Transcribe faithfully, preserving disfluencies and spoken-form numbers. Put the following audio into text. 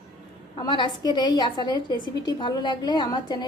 আমার আজকের এই আচারের রেসিপিটি ভালো লাগলে আমার চ্যানেল।